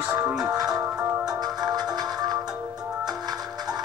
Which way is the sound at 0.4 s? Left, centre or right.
Right.